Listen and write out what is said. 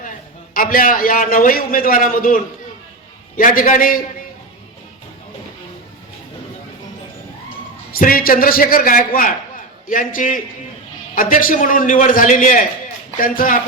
आपल्या या नवई उमेदवारामधून या ठिकाणी श्री चंद्रशेखर गायकवाड यांची अध्यक्ष म्हणून निवड झालेली आहे. त्यांचं आपण.